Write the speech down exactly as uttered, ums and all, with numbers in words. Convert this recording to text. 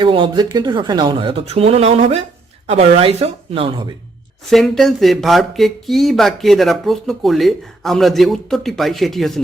এবং অবজেক্ট কিন্তু সবসময় নাউন হয়, অর্থাৎ সুমনও নাউন হবে, আবার রাইসও নাউন হবে। সেন্টেন্সে ভার্বকে কি বা কে দ্বারা প্রশ্ন করলে আমরা যে উত্তরটি পাই সেটি হচ্ছে।